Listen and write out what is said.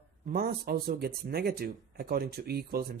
Mass also gets negative according to E equals